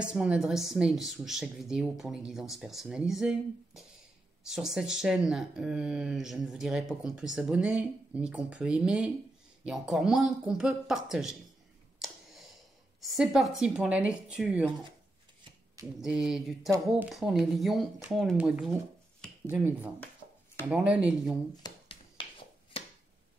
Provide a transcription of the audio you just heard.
Mon adresse mail sous chaque vidéo pour les guidances personnalisées. Sur cette chaîne, je ne vous dirai pas qu'on peut s'abonner, ni qu'on peut aimer, et encore moins qu'on peut partager. C'est parti pour la lecture du tarot pour les lions pour le mois d'août 2020. Alors là, les lions,